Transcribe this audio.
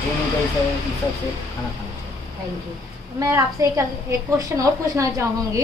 वो नहीं, इस हिसाब से खाना खाना चाहिए। Thank you. मैं आपसे एक क्वेश्चन और पूछना चाहूँगी।